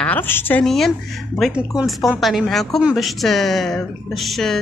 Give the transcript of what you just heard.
عرفش. ثانيا بغيت نكون spontanée معاكم باش.